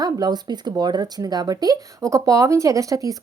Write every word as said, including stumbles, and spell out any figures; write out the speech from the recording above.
Blouse పీస్కి border వచ్చింది కాబట్టి ఒక పావు ఇంచ్ ఎగస్ట్రా తీసుకు.